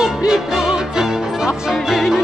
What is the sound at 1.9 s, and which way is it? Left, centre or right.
Music, centre.